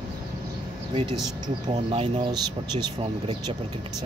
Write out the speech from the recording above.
Weight is 2.9 ounces, purchased from Greg Chappell Cricket.